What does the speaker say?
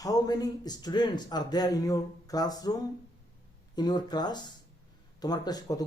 How many students are there in your classroom, in your class? তোমার ক্লাসে কত?